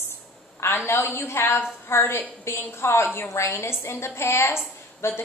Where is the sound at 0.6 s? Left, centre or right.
Left.